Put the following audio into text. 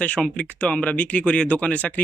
সম্পৃক্ত আমরা বিক্রি করি, দোকানে চাকরি।